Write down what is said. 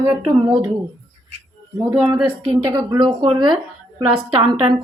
একটু মধু। মধু আমাদের স্কিনটাকে গ্লো করবে, প্লাস টান টান।